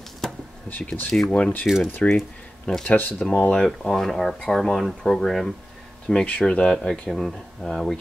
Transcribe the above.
As you can see, 1, 2, and 3. And I've tested them all out on our Parmon program to make sure that we